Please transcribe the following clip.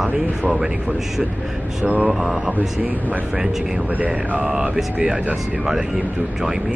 Bali for a wedding photo shoot. So I'll be seeing my friend Ching over there. Basically, I just invited him to join me.